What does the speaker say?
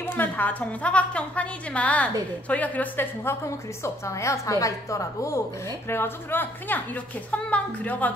보면 다 정사각형 판이지만 네네. 저희가 그렸을 때 정사각형은 그릴 수 없잖아요. 자가 있더라도. 네. 그래가지고 그냥 이렇게 선만 그려가지고.